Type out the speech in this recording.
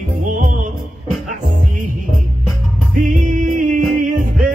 What I see. V is